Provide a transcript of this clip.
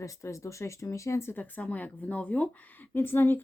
To jest do 6 miesięcy, tak samo jak w Nowiu, więc na niektórych